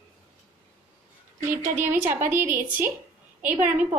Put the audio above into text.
লিডটা দিয়ে আমি চাপা দিয়ে দিয়েছি। এইবার আমি